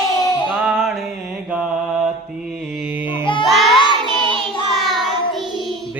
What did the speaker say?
गाणे गाती. गाणे गाती.